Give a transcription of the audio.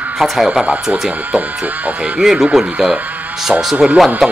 他才有办法做这样的动作。OK，因为如果你的手是会乱动。